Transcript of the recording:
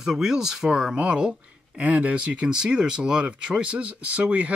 The wheels for our model, and as you can see, there's a lot of choices. So we